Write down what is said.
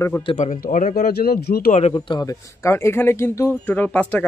করতে পারবেন। তো অর্ডার করার জন্য দ্রুত অর্ডার করতে হবে, কারণ এখানে কিন্তু টোটাল 5টা।